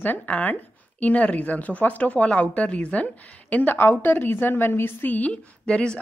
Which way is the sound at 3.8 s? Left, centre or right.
Left.